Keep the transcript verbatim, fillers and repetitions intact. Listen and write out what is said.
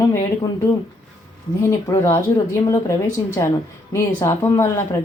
వేడుకుంటూ, నేనిప్పుడు రాజు హృదయంలో ప్రవేశించాను. నీ శాపం వలన.